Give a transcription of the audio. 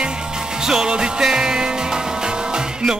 Solo di te. No.